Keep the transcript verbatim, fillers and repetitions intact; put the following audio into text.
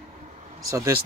So this